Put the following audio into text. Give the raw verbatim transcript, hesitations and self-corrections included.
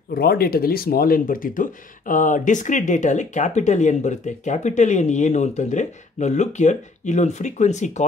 ರಾ ಡೇಟಾದಲ್ಲಿ small N ಬರ್ತಿತ್ತು, discrete ಡೇಟಾಲ್ಲಿ capital N ಬರುತ್ತೆ. ಕ್ಯಾಪಿಟಲ್ ಎನ್ ಏನು ಅಂತಂದರೆ, ನಾವು ಲುಕ್ here, ಇಲ್ಲೊಂದು ಫ್ರೀಕ್ವೆನ್ಸಿ.